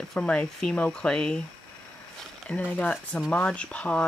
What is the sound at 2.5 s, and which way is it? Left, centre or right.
Speech, centre.